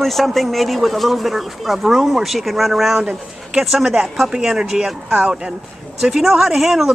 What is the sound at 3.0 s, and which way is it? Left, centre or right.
Speech, centre.